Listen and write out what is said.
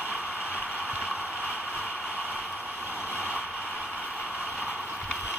(no speech)